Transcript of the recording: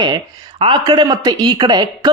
ಆ ಕಡೆ ಮತ್ತೆ ಈ ಕಡೆ.